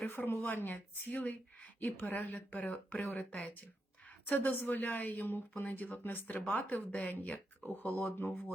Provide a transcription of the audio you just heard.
Реформування цілей і перегляд пріоритетів. Це дозволяє йому в понеділок не стрибати в день, як у холодну воду.